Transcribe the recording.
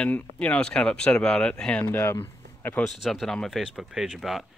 And, you know, I was kind of upset about it, and I posted something on my Facebook page about